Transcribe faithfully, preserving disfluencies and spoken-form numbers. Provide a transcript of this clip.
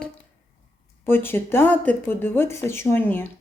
Почитати, подивитися, чого ні.